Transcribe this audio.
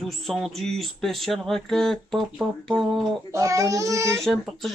1210 spécial raclette, pop, pop, pop. Abonnez-vous, des j'aime, partagez.